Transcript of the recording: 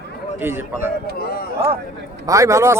এই যে পালা। ভাই ভালো।